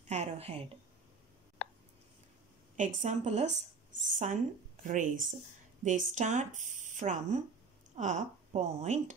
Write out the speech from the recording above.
Arrowhead. Example is sun rays. They start from a point.